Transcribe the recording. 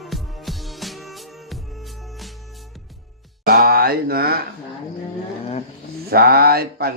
สายนะ สายปัน